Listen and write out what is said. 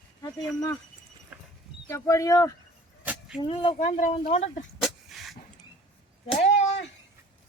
அம்மா எப்படியோ முன்னில் உட்காந்துறவன் தோண்டட்டும். ஏ.